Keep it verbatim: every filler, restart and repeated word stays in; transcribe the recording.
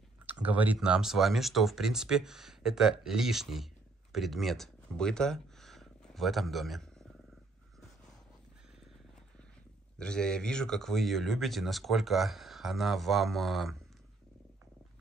Говорит нам с вами, что, в принципе, это лишний предмет быта в этом доме. Друзья, я вижу, как вы ее любите, насколько она вам